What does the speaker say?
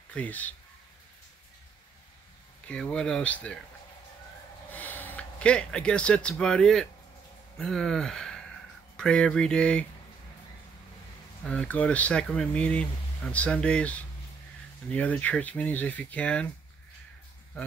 Please. Okay, what else there? Okay, I guess that's about it. Pray every day. Go to sacrament meeting on Sundays and the other church meetings if you can.